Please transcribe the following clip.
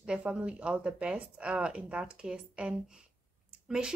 The family all the best in that case, and may she